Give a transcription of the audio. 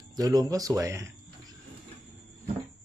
โดยรวมก็สวยฮะ